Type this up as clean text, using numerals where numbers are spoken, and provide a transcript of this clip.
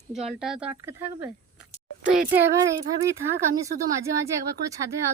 জলটা তো আটকে থাকবে। তো এটা এবার এইভাবেই থাক, আমি শুধু মাঝে মাঝে একবার করে ছাদে।